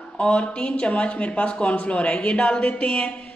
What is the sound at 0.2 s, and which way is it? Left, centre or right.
Speech, left.